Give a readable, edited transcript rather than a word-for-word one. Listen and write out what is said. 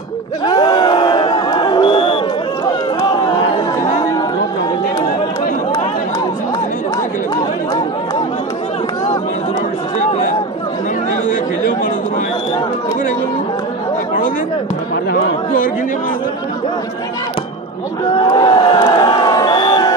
खेलियो मारो तो खबर है। पाड़ो ने जोर खेलियो मारो।